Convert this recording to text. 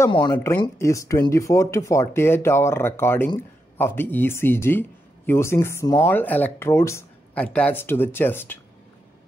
Monitoring is 24 to 48 hour recording of the ECG using small electrodes attached to the chest.